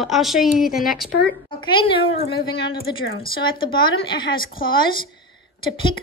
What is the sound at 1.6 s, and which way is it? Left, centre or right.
Speech, left.